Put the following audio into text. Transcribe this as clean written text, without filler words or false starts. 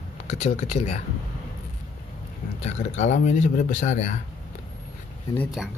Kecil-kecil ya. Cangkrik alam ini sebenarnya besar ya. Ini cangkrik.